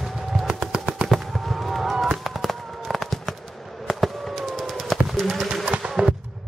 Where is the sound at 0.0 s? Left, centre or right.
Centre.